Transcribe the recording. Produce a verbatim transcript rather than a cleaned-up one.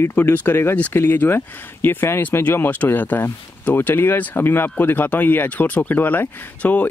Heat produce करेगा, जिसके लिए जो है ये फ़ैन इसमें जो है मस्ट हो जाता है। तो चलिए गाइस अभी मैं आपको दिखाता हूँ, ये H four socket वाला है। सो।